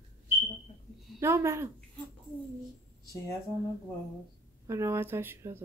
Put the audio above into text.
No, madam. Not pulling me. She has on her gloves. Oh no, I thought she was.